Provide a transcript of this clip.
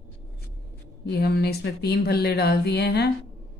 ये हमने इसमें 3 भल्ले डाल दिए हैं।